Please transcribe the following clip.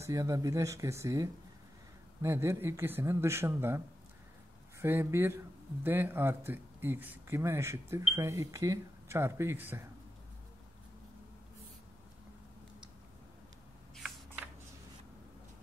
Ya da bileşkesi nedir? İkisinin dışında. F1 D artı X kime eşittir? F2 çarpı X'e.